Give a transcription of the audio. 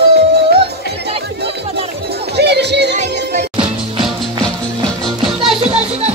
Шире, шире. Сюда, сюда, сюда.